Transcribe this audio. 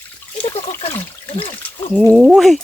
นี่แต่ปลาคอเก่า โอ้ย